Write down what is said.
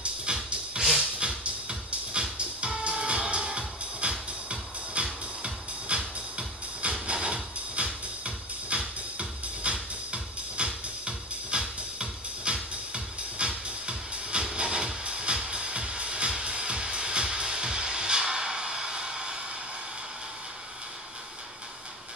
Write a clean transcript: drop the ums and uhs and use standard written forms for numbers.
(no speech)